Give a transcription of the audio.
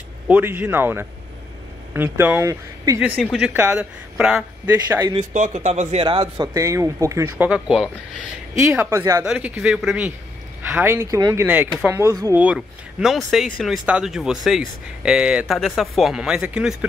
original, né? Então, pedi 5 de cada pra deixar aí no estoque. Eu tava zerado, só tenho um pouquinho de Coca-Cola. E, rapaziada, olha o que que veio pra mim. Heineken Long Neck, o famoso ouro. Não sei se no estado de vocês tá dessa forma, mas aqui no Espírito